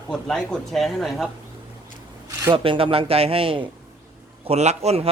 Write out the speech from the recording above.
กดไลค์กดแชร์ให้หน่อยครับ เพื่อเป็นกำลังใจให้ คนรักอ้นครับ